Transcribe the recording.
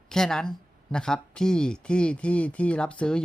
แค่นั้นนะครับที่รับซื้อ